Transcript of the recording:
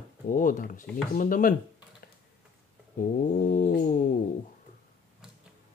Oh, taruh sini teman-teman. Oh.